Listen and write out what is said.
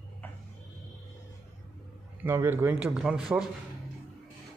Now we are going to ground floor.